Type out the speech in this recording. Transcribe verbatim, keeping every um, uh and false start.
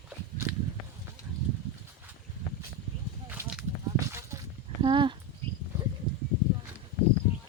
હા.